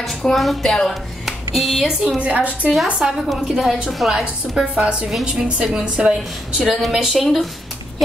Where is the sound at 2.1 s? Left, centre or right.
Right.